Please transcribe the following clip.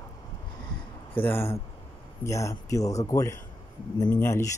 Когда я пил алкоголь, на меня лично.